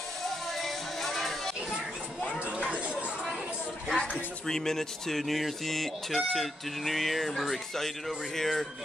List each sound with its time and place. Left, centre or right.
0.3 s music: centre
2.4 s chatter: right
3.9 s speech: centre